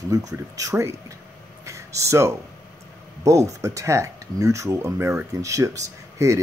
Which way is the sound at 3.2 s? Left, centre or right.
Right.